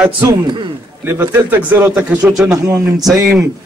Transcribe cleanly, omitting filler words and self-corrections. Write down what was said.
עצום לבטל את הגזרות הקשות שאנחנו נמצאים.